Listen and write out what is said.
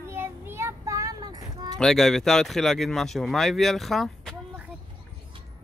היא הביאה פעם אחת. רגע, אביתר התחיל להגיד משהו. מה הביאה לך? פעם אחת.